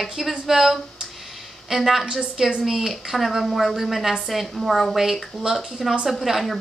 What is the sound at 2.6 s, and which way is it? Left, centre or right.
A woman's voice, centre.